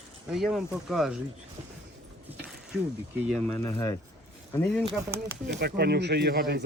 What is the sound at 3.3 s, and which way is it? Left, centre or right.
Speech, centre.